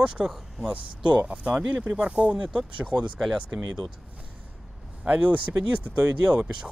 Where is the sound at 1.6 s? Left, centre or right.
Right.